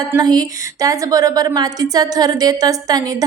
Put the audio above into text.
नाही. त्याचबरोबर मातीचा थर देत असताना.